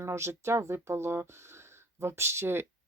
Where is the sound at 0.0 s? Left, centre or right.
Right.